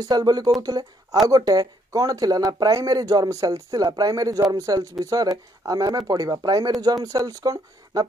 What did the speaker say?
Cell ବୋଲି କହୁଥିଲେ। ଆଉ ଗୋଟେ କ'ଣ ଥିଲା ନା primary germ cells ଥିଲା। Primary germ cells ବିଷୟରେ ଆମେ ପଢ଼ିବା। Primary germ cells କ'ଣ ନା?